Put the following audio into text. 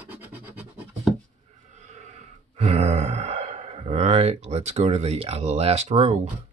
All right, let's go to the last row.